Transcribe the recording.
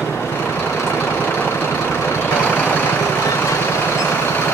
(no speech)